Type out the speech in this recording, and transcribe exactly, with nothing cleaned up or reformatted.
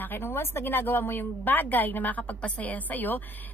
Akin. Once na ginagawa mo yung bagay na makapagpasaya sa'yo,